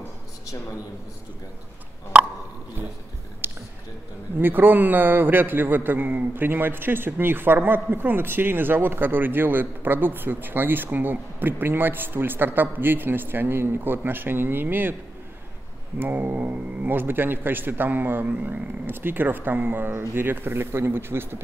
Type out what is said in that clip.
С чем они выступят? Или это секрет? Микрон вряд ли в этом принимает участие, это не их формат. Микрон — это серийный завод, который делает продукцию к технологическому предпринимательству или стартап деятельности, они никакого отношения не имеют. Ну, может быть, они в качестве там спикеров, там директор или кто-нибудь выступит.